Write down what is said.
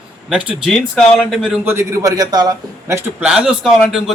Next jeans కావాలంటే మీరు ఇంకో దగ్గరికి పరిగెత్తాలా, నెక్స్ట్ ప్లాజోస్ కావాలంటే ఇంకో.